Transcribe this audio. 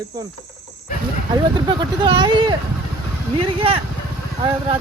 IPhone 50 ರೂಪಾಯಿ ಕೊಟ್ಟಿದ್ದು ಆಯಿ ನೀರಿಗೆ. ಆದ್ರ.